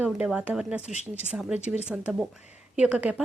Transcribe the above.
ఉండే వాతావరణాన్ని సృష్టించే సామ్రాజ్యం వీరి సొంతము. ఈ యొక్క